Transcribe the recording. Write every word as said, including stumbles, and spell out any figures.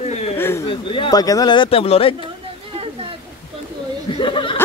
Para que no le dé temblorec.